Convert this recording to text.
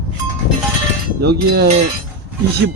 여기에